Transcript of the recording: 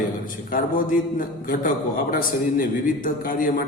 કરે છે. કાર્બોદિત ઘટકો આપણા શરીરને વિવિધ કાર્ય માટે.